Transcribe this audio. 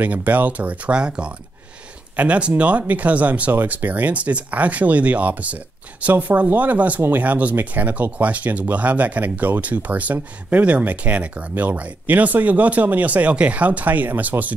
A belt or a track on. And that's not because I'm so experienced, it's actually the opposite. So for a lot of us, when we have those mechanical questions, we'll have that kind of go-to person. Maybe they're a mechanic or a millwright. You know, so you'll go to them and you'll say, okay, how tight am I supposed to